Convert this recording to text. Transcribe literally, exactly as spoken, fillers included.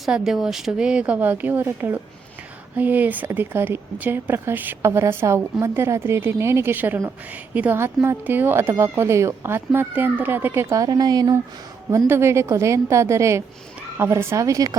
ಸಾಧ್ಯವೋ ಅಷ್ಟು ವೇಗವಾಗಿ ಹೊರಟಳು. ಐಎಎಸ್ ಅಧಿಕಾರಿ ಜಯಪ್ರಕಾಶ್ ಅವರ ಸಾವು, ಮಧ್ಯರಾತ್ರಿಯಲ್ಲಿ ನೇಣಿಗೆ ಶರಣು. ಇದು ಆತ್ಮಹತ್ಯೆಯೋ ಅಥವಾ ಕೊಲೆಯೋ? ಆತ್ಮಹತ್ಯೆ ಅಂದರೆ ಅದಕ್ಕೆ ಕಾರಣ ಏನು? ಒಂದು ವೇಳೆ ಕೊಲೆಯಂತಾದರೆ ಅವರ ಸಾವಿಗೆ.